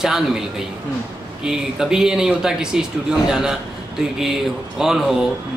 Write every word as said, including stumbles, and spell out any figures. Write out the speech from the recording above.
पहचान मिल गई कि कभी ये नहीं होता किसी स्टूडियो में जाना तो कि कौन हो।